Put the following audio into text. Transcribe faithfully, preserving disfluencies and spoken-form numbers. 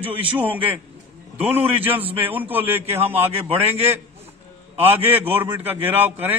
जो इशू होंगे दोनों रीजन्स में, उनको लेके हम आगे बढ़ेंगे, आगे गवर्नमेंट का घेराव करेंगे।